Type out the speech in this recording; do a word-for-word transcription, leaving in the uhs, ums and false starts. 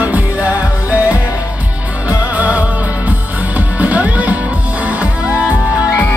Inolvidable. Oh.